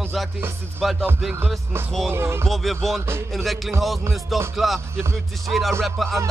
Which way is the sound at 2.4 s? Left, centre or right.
Centre.